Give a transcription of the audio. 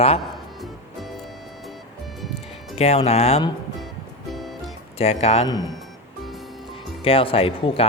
รัก แก้วน้ำ แจกัน แก้วใส่พู่กั